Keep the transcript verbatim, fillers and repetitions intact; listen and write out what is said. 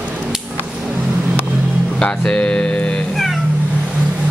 Bekase.